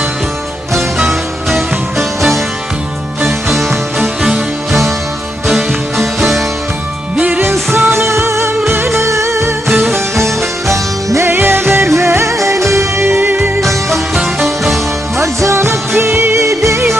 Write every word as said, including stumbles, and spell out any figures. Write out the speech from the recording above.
Bir insan ömrünü neye vermeli? Harcanıp gidiyor.